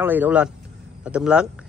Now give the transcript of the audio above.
ly đổ lên là tôm lớn.